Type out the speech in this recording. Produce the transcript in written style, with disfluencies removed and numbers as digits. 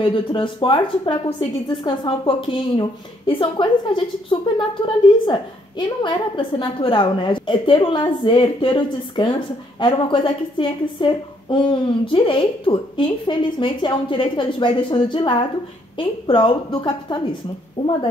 Do transporte para conseguir descansar um pouquinho. E são coisas que a gente super naturaliza. E não era para ser natural, né? É ter o lazer, ter o descanso, era uma coisa que tinha que ser um direito. E infelizmente é um direito que a gente vai deixando de lado em prol do capitalismo. Uma